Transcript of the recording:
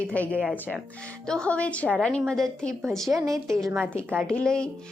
થઈ ગયા છે. તો હવે છારાની મદદથી ભજીયાને તેલમાંથી કાઢી લઈ.